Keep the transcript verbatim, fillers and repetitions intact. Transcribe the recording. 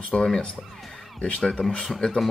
Пустого места. Я считаю, это можно, это